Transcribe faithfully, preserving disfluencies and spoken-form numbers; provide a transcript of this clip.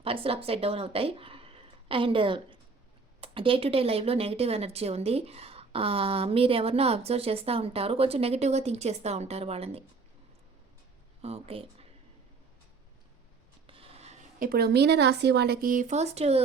పరిస్థితులు upside down అవుతాయి. And day to day లైఫ్లో నెగిటివ్ ఎనర్జీ ఉంది. మీరు ఎవరినో అబ్జర్వ్ చేస్తూ ఉంటారు, కొంచెం నెగిటివ్గా థింక్ చేస్తూ ఉంటారు వాళ్ళని. ఓకే, ఇప్పుడు మీనరాశి వాళ్ళకి ఫస్ట్.